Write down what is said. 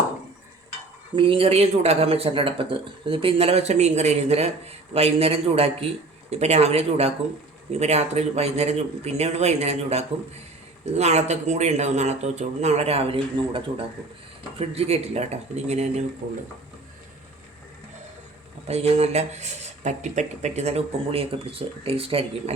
മീൻകറിയും ചൂടാക്കാൻ വെച്ചിട്ടുണ്ട് അടുപ്പത്ത്. ഇതിപ്പോൾ ഇന്നലെ വെച്ച മീൻകറിയില്ല, ഇന്നലെ വൈകുന്നേരം ചൂടാക്കി, ഇപ്പോൾ രാവിലെ ചൂടാക്കും, ഇപ്പോൾ രാത്രി വൈകുന്നേരം പിന്നെ ഇവിടെ വൈകുന്നേരം ചൂടാക്കും. ഇത് നാളത്തേക്കും കൂടി ഉണ്ടാവും. നാളത്തെ വെച്ചോളും. നാളെ രാവിലെ ഇന്നും കൂടെ ചൂടാക്കും. ഫ്രിഡ്ജ് കേട്ടില്ല കേട്ടോ, ഇതിങ്ങനെ തന്നെ വെക്കുള്ളൂ. അപ്പോൾ ഇങ്ങനെ നല്ല പറ്റി പറ്റി പറ്റി നല്ല ഉപ്പും പുളിയൊക്കെ പിടിച്ച് ടേസ്റ്റായിരിക്കും.